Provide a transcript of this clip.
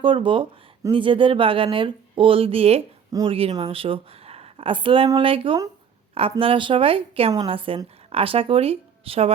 করব নিজেদের বাগানের ওল দিয়ে মুরগির মাংস। আসসালামু আলাইকুম, আপনারা সবাই কেমন আছেন? আশা করি সবাই।